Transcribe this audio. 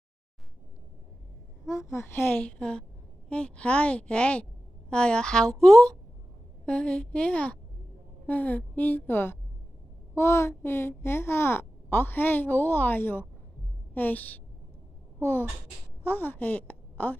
Hey, hey, hi, hey, how, who? Yeah, what, yeah, oh, hey, who are you? Hey, oh, hey, oh.